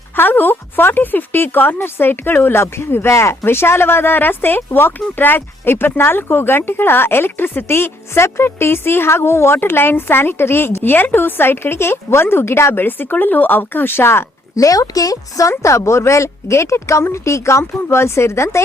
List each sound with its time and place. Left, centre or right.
0.2 s speech: left
14.5 s speech: left